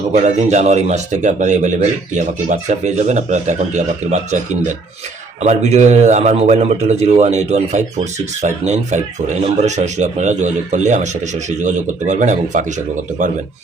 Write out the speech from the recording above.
কটা দিন জানুয়ারি মাস থেকে আপনারা অ্যাভেলেবেল টিয়া পাখির বাচ্চা পেয়ে যাবেন। আপনারা তো এখন টিয়া পাখির বাচ্চা কিনবেন। আমার মোবাইল নম্বরটা হলো 01815465954। এই নম্বরে সরাসরি আপনারা যোগাযোগ করলে আমার সাথে সরাসরি যোগাযোগ করতে পারবেন এবং পাখি সংগ্রহ করতে পারবেন।